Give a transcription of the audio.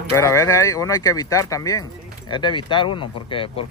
Pero a veces uno hay que evitar también. Es de evitar uno, porque.